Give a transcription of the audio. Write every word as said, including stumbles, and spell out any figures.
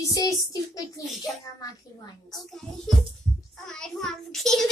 You say stupid things, come on Monkey ones. Okay. I don't have to keep.